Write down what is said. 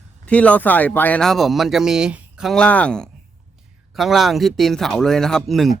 ที่เราใส่ไปนะครับผมมันจะมีข้างล่างที่ตีนเสาเลยนะครับ1